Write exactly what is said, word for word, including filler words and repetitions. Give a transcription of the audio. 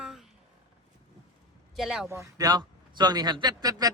จะแล้วบ่ เดี๋ยวช่วงนี้หันแวดแวดแวด